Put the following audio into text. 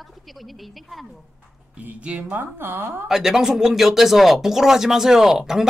킥킥 들고 있는 내 인생 파랑로. 이게 맞나? 아니, 내 방송 보는 게 어때서 부끄러워하지 마세요. 당당.